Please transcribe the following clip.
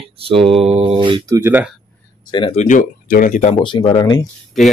So itu je lah saya nak tunjuk. Jom kita unboxing barang ni. Okay.